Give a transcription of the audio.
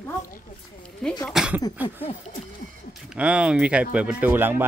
นี่เหรอ อ้าวมีใครเปิดประตูหลังบ้าน